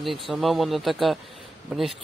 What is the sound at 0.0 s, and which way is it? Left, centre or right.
Speech, centre.